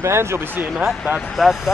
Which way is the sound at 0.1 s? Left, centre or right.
Right.